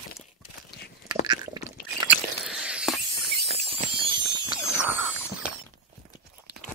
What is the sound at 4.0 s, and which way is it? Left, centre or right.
Ratchet, centre.